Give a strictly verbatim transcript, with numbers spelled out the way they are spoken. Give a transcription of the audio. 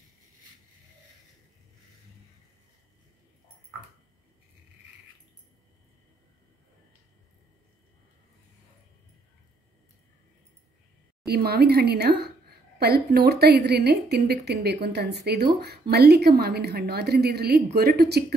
ಈ ಮಾವಿನ ಹಣ್ಣಿನ ಪಲ್ಪ್ ನೋಡ್ತಾ ಇದ್ರೇ ತಿನ್ಬೇಕು ತಿನ್ನಬೇಕು ಅಂತ ಅನಿಸುತ್ತೆ. ಇದು ಮಲ್ಲಿಕ ಮಾವಿನ ಹಣ್ಣು, ಅದರಿಂದ ಇದರಲ್ಲಿ ಗೊರಟು ಚಿಕ್ಕ.